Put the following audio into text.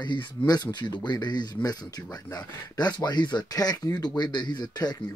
He's messing with you the way that he's messing with you right now. That's why he's attacking you the way that he's attacking you.